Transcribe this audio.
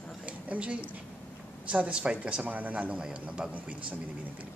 Akin. MJ, satisfied ka sa mga nanalo ngayon na bagong queens ng Binibining Pilipinas?